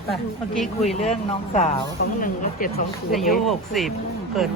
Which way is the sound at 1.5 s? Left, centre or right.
Centre.